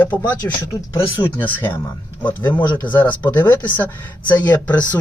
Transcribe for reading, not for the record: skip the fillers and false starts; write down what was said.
Я побачив, що тут присутня схема. От ви можете зараз подивитися, це є присутня.